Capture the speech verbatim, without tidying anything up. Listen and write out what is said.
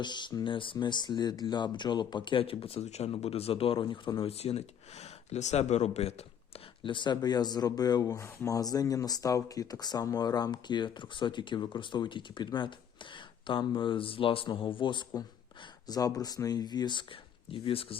Не в смислі для бджолопакетів, бо це, звичайно, буде задорого, ніхто не оцінить. Для себе робити. Для себе я зробив в магазині наставки, так само рамки трьохсотіки використовую тільки під мед. Там з власного воску, забрусний віск і віск.